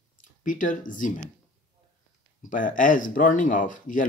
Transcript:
Peter Zeeman as broadening of yellow.